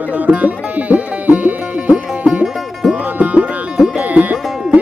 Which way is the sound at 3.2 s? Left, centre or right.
Right.